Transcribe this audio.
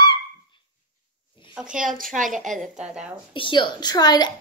Okay, I'll try to edit that out. He'll try to